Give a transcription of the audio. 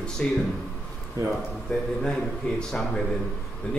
See them. Yeah. Their name appeared somewhere. Then the